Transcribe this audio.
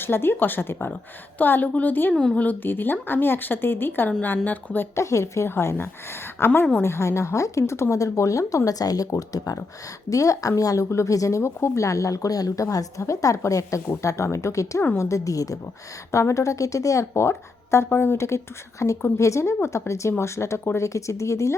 মশলা দিয়ে কষাতে পারো। তো আলুগুলো দিয়ে নুন হলুদ দিয়ে দিলাম। আমি একসাথেই দিই, কারণ রান্নার খুব একটা হেরফের হয় না, আমার মনে হয় না হয়, কিন্তু তোমাদের বললাম তোমরা চাইলে করতে পারো। দিয়ে আমি আলুগুলো ভেজে নেব, খুব লাল লাল করে আলুটা ভাজতে হবে। তারপরে একটা গোটা টমেটো কেটে ওর মধ্যে দিয়ে দেবো। টমেটোটা কেটে দেওয়ার পর তারপর আমি এটাকে একটু খানিকক্ষণ ভেজে নেব। তারপরে যে মশলাটা করে রেখেছি দিয়ে দিলাম।